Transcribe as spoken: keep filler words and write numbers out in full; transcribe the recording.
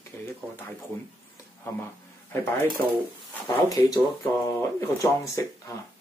嘅一個大盤，係嘛？係擺喺度，擺屋企做一個一個裝飾啊。